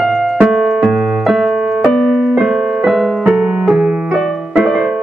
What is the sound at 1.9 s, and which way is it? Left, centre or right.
Keyboard, centre.